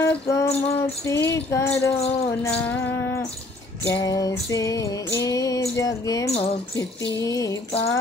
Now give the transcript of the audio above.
को मुक्ति करो ना। कैसे ए जग मुक्ति।